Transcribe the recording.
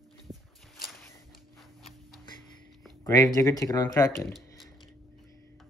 Gravedigger taking on Kraken.